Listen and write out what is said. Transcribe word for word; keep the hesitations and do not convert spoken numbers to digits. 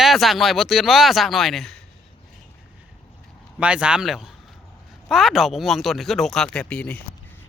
สร้างหน่อยบ่ตื่นว่าสร้างหน่อยเนี่ย บ่ายสามแล้ว ป้าดดอกมะม่วงต้นนี่คือดกคักแต่ปีนี้